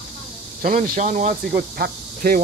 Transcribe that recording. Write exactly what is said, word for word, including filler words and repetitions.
저는 션 와츠, 이곳 박태원.